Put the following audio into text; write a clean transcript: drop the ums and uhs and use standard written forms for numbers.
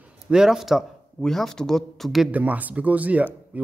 Thereafter, we have to go to get the mass, because here we